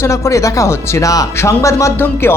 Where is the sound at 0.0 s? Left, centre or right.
Left.